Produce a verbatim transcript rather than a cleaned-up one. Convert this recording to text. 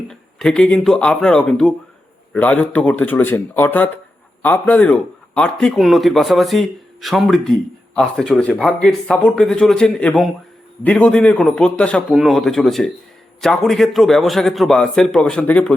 থেকে কিন্তু আপনারাও কিন্তু রাজত্ব করতে চলেছেন, অর্থাৎ আপনাদেরও আর্থিক উন্নতির পাশাপাশি সমৃদ্ধি আসতে চলেছে, ভাগ্যের সাপোর্ট পেতে চলেছেন এবং দীর্ঘদিনের কোনো প্রত্যাশা পূর্ণ হতে চলেছে। চাকুরি ক্ষেত্র, ব্যবসা ক্ষেত্র বা সেলফ প্রফেশন থেকে।